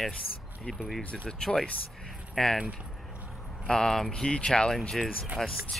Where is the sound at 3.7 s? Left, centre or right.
Centre.